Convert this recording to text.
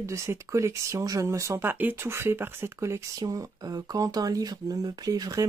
De cette collection, je ne me sens pas étouffée par cette collection. Quand un livre ne me plaît vraiment